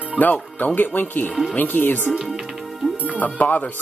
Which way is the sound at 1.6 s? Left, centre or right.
Left.